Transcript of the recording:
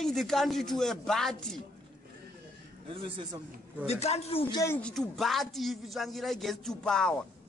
The country to a party. Let me say something. The country will change to party if Tsvangirai gets to power.